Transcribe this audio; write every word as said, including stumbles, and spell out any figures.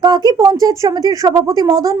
কাকি পঞ্চায়েত সমিতির সভাপতি মদন।